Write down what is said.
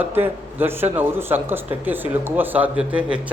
ಮತ್ತೆ ದರ್ಶನ್ ಅವರು ಸಂಕಷ್ಟಕ್ಕೆ ಸಿಲುಕುವ ಸಾಧ್ಯತೆ ಹೆಚ್ಚಾಗಿದೆ.